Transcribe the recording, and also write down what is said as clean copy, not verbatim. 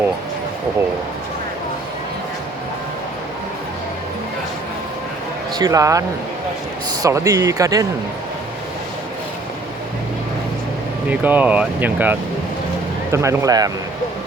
โอ้โห ชื่อร้านสรดีการ์เด้น นี่ก็อย่างกับ ต้นไม้โรงแรม